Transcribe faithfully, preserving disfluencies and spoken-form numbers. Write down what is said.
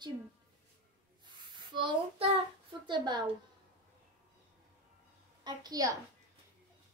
Volta futebol. Aqui, ó.